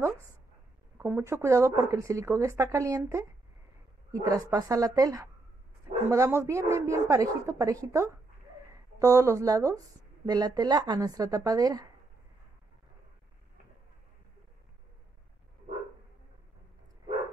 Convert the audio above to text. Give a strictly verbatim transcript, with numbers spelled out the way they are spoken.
Con mucho cuidado porque el silicón está caliente y traspasa la tela. Acomodamos bien, bien, bien parejito, parejito todos los lados de la tela a nuestra tapadera.